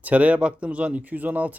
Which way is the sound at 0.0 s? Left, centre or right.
Right.